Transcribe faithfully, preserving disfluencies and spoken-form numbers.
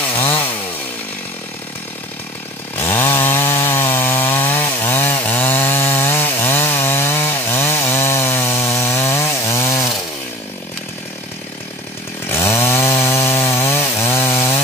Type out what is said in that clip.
(no speech)